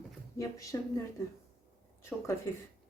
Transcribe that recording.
Yapışabilirdi. Çok hafif.